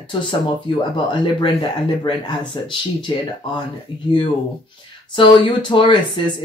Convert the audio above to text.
To some of you about a Libran that a Libran has cheated on you. So you Tauruses,